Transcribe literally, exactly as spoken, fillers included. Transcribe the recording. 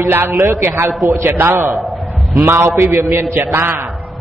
ឡើងលើគេហៅពួកចដល មកពីវាមានចដា។